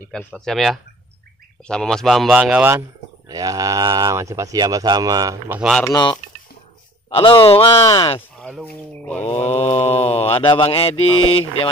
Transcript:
Ikan sepat siam ya. Bersama Mas Bambang kawan. Ya, mancing sepat siam bersama Mas Marno. Halo Mas. Halo. Oh, ada Bang Edi, dia.